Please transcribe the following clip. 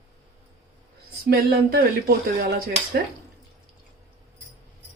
Smell అంతా వెళ్ళిపోతుంది అలా చేస్తే.